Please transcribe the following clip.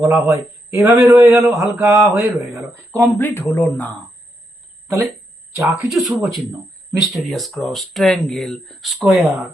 বলা হয়। এভাবে রয়ে গেল, হালকা হয়ে রয়ে গেল, কমপ্লিট হলো না। তাহলে যা কিছু শুভ চিহ্ন, mysterious cross, triangle, square.